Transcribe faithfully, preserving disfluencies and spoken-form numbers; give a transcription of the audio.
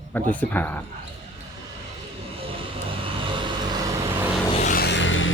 วันที่สิบห้า